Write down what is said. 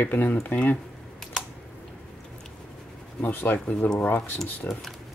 In the pan. Most likely little rocks and stuff.